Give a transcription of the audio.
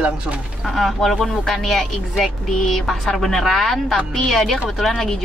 Langsung. Walaupun bukan ya exact di pasar beneran, tapi ya dia kebetulan lagi.